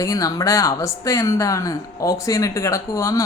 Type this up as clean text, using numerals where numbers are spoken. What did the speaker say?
അല്ലെങ്കിൽ നമ്മുടെ അവസ്ഥ എന്താണ്? ഓക്സിജൻ ഇട്ട് കിടക്കുവാന്നോ?